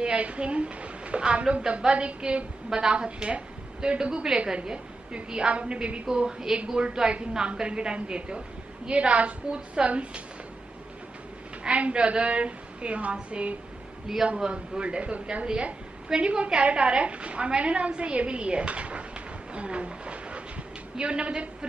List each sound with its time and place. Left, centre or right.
0.0 s a woman's voice: right
6.0 s a woman's voice: centre; by 10.2 s right
11.6 s a woman's voice: right
19.5 s a sound: right
21.0 s a woman's voice: right